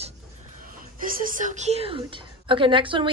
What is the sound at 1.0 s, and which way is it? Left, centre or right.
A woman's voice, right.